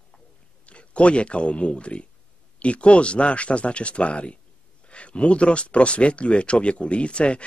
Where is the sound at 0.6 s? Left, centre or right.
Left.